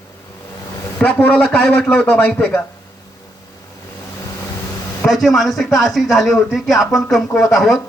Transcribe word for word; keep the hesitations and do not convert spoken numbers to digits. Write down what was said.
त्या पोराला काय वाटलं होतं माहितीये का? त्याची मानसिकता अशी झाली होती की आपण कमकुवत आहोत.